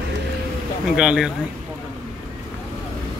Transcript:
Galerie.